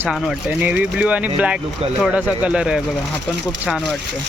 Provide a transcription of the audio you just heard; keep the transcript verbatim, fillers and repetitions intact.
छान वाटतंय. Navy blue आणि black Navy blue colour आहे. थोडासा कलर आहे बघा, हा पण खूप छान वाटतोय.